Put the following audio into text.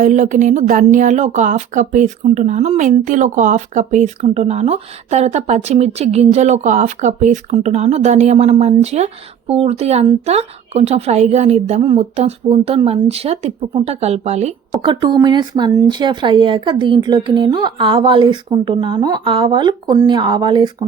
ఆయిల్లోకి నేను ధనియాలు ఒక హాఫ్ కప్ వేసుకుంటున్నాను, మెంతిలు ఒక హాఫ్ కప్ వేసుకుంటున్నాను. తర్వాత పచ్చిమిర్చి గింజలు ఒక హాఫ్ కప్ వేసుకుంటున్నాను. ధనియా మనం మంచిగా పూర్తిగా అంతా కొంచెం ఫ్రైగా నిద్దాము. మొత్తం స్పూన్తో మంచిగా తిప్పుకుంటా కలపాలి. ఒక 2 మినిట్స్ మంచిగా ఫ్రై అయ్యాక దీంట్లోకి నేను ఆవాలు వేసుకుంటున్నాను. ఆవాలు కొన్ని ఆవాలు వేసుకుంటున్నాను.